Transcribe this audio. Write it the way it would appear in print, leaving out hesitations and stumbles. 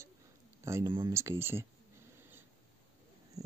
Ay, no mames, ¿qué hice?